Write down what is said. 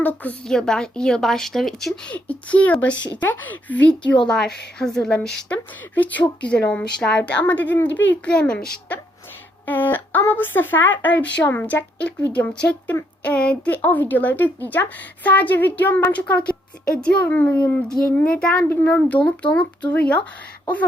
19 yılbaşları için iki yılbaşı için videolar hazırlamıştım ve çok güzel olmuşlardı ama dediğim gibi yükleyememiştim. Ama bu sefer öyle bir şey olmayacak. İlk videomu çektim. O videoları da yükleyeceğim. Sadece videom ben çok hareket ediyor muyum diye neden bilmiyorum donup donup duruyor. O